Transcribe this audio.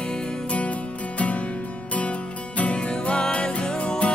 You are the